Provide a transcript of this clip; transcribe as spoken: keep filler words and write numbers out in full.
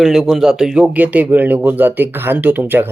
वेळ निघून जातो, योग्य ते वेळ निघून जाते, घाण तो तुमच्या.